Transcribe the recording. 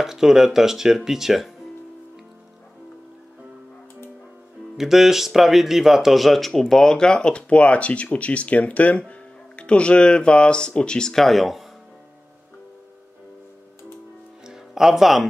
które też cierpicie. Gdyż sprawiedliwa to rzecz u Boga odpłacić uciskiem tym, którzy was uciskają. A wam,